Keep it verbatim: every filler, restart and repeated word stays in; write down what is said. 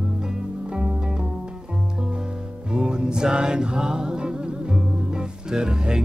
Und sein Halfter hängt.